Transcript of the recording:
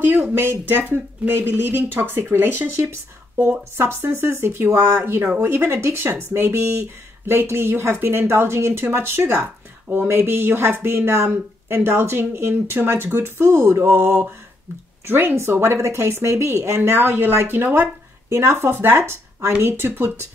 You may definitely be leaving toxic relationships or substances if you are, you know, or even addictions. Maybe lately you have been indulging in too much sugar, or maybe you have been indulging in too much good food or drinks or whatever the case may be. And now you're like, you know what? Enough of that. I need to put